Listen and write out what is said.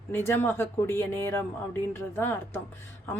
நிஜமாகக்கூடிய நேரம் அப்படின்றது தான் அர்த்தம்.